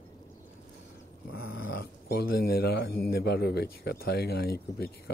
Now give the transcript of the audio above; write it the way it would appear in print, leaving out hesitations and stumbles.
まあ、ここで粘るべきか、対岸行くべきか。